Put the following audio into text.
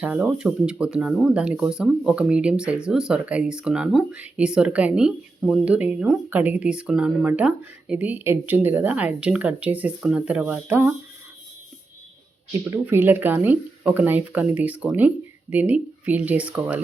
చూపించబోతున్నాను. దానికోసం ఒక మీడియం సైజు సొరకాయ తీసుకున్నాను. ఈ సొరకాయని ముందు నేను కడిగి తీసుకున్నాను అనమాట. ఇది ఎడ్జ్ ఉంది కదా, ఆ ఎడ్జ్ని కట్ చేసేసుకున్న తర్వాత ఇప్పుడు ఫీలర్ కానీ ఒక నైఫ్ కానీ తీసుకొని దీన్ని ఫీల్ చేసుకోవాలి.